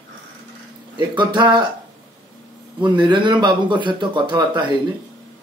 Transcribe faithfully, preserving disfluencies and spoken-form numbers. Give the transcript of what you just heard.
ଏକଥା ମୁଁ ନିରଞ୍ଜନ ବାବୁଙ୍କ ସହିତ କଥାବାର୍ତ୍ତା ହେଇନି।